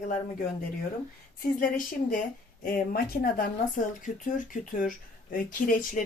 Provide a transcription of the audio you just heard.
Saygılarımı gönderiyorum. Sizlere şimdi makineden nasıl kütür kütür kireçleri